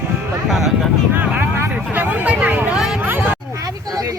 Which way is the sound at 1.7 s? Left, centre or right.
Right.